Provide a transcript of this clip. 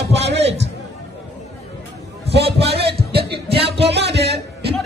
Parade. For parade, their command, eh, you know.